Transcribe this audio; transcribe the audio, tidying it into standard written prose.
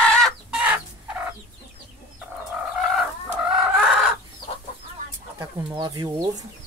Tá com 9 ovos.